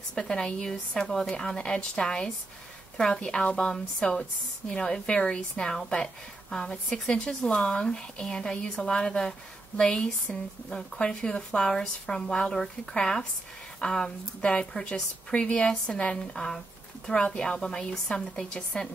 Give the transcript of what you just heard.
But then I use several of the On the Edge dies throughout the album, so it's, you know, it varies now, but it's 6 inches long, and I use a lot of the lace and quite a few of the flowers from Wild Orchid Crafts that I purchased previous, and then throughout the album I used some that they just sent.